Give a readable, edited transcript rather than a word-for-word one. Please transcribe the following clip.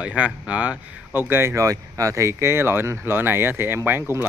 Ha. Đó, ok rồi. Thì cái loại loại này á, thì em bán cũng là.